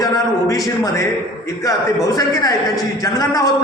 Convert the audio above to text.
ओबीसीमध्ये इतका ते बहुसंख्य नाही, त्यांची जनगणना होत.